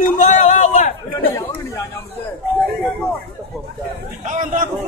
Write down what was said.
Mbaya wewe.